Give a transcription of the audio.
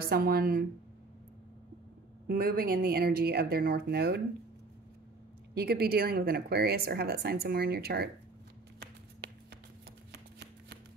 Someone moving in the energy of their North Node. You could be dealing with an Aquarius or have that sign somewhere in your chart.